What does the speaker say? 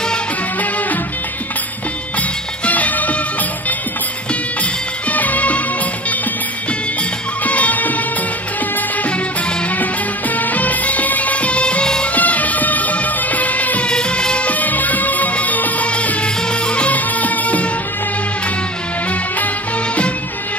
(no speech)